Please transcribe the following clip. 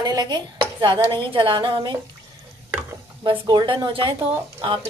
लगे, ज़्यादा नहीं जलाना हमें, बस गोल्डन हो जाए तो आप।